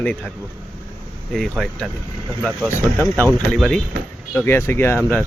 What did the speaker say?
থাকবো এই কয়েকটা দিন। আমরা ক্রস করতাম টাউন খালিবাড়ি, লগে আছে গিয়া আমরা।